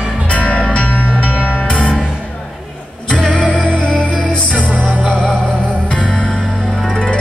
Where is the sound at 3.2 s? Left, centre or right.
Left.